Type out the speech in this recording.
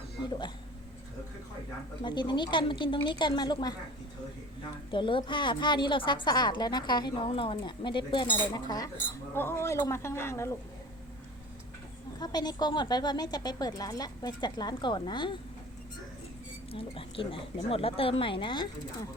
นี่ลูกอ่ะ มากินตรงนี้กันมากินตรงนี้กันมาลูกมา เดี๋ยวเลอะผ้าผ้านี้เราซักสะอาดแล้วนะคะ ให้น้องนอนเนี่ยไม่ได้เปื้อนอะไรนะคะ โอ้ยลงมาข้างล่างแล้วลูก เข้าไปในกรงก่อนไปว่าแม่จะไปเปิดร้านละไปจัดร้านก่อนนะ นะลูกอ่ะกินอ่ะเดี๋ยวหมดแล้วเติมใหม่นะอ่ะ